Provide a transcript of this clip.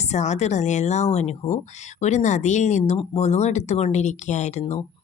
Saad റളിയല്ലാഹു അൻഹു ഒരു നദിയിൽ നിന്നും വുളു എടുത്തുകൊണ്ടിരിക്കുകയായിരുന്നു.